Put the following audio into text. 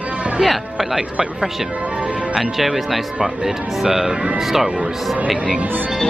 Yeah, quite light, quite refreshing. And Joe has now spotted some Star Wars paintings.